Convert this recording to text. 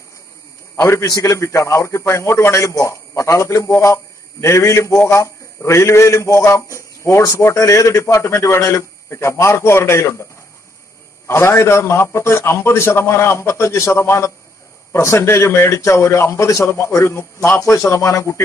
അവർ ഫിസിക്കലും ഫിറ്റാണ്. അവർക്കിപ്പോ എങ്ങോട്ട് വേണേലും പോകാം. പട്ടാളത്തിലും പോകാം, നേവിയിലും പോകാം, റെയിൽവേയിലും പോകാം, സ്പോർട്സ് കോട്ടയിൽ ഏത് ഡിപ്പാർട്ട്മെന്റ് വേണേലും വെക്കാം. മാർക്കും അവരുടെ കയ്യിലുണ്ട്. അതായത് 50% 55% പെർസെന്റേജ് മേടിച്ച ഒരു 50%, ഒരു 40% കുട്ടി.